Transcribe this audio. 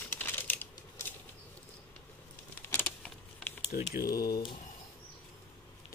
7.